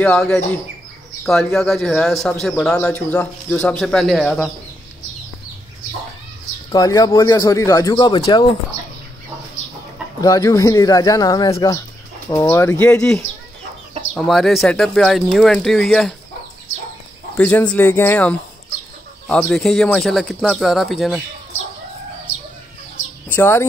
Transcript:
ये आ गया जी कालिया का जो है सबसे बड़ा वाला चूज़ा, जो सबसे पहले आया था। कालिया बोल या सॉरी राजू का बच्चा है वो, राजू भी नहीं राजा नाम है इसका। और ये जी हमारे सेटअप पे आज न्यू एंट्री हुई है, पिजन्स लेके आए हम। आप देखें ये माशाल्लाह कितना प्यारा पिजन है। चार।